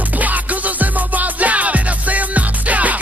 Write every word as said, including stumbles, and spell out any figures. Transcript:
Block, 'cause I say my rhymes loud and I say I'm not stop.